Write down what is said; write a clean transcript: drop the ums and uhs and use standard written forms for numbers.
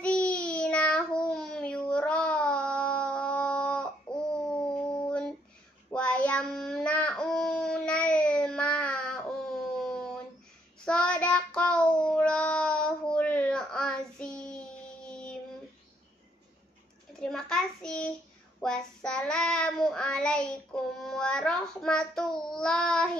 Hum yura'un wa yamna'unal ma'un. Shadaqallahul azim. Terima kasih. Wassalamualaikum warahmatullahi.